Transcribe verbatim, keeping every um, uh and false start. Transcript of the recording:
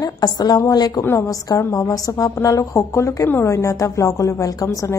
আসসালামু আলাইকুম, নমস্কাৰ, মই মাছুমা, আপোনালোক সকলোকে মোৰ অন্য এটা ভ্লগলৈ welcome জনাইছোঁ।